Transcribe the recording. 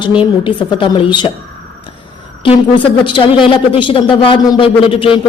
મોટી સફળતા મળી છે. કિમ કુરસદ વચ્ચે ચાલી રહેલા પ્રતિષ્ઠિત અમદાવાદ મુંબઈ બુલેટ ટ્રેન.